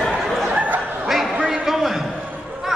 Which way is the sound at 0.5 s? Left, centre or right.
Right.